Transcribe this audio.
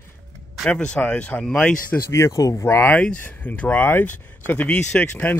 Emphasize how nice this vehicle rides and drives. It's got the V6 Penn